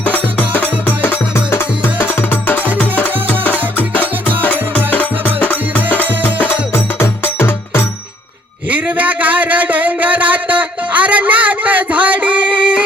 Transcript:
हिरव्या गार डोंगरात अरण्यात झाडी.